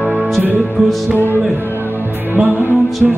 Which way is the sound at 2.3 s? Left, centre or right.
Right.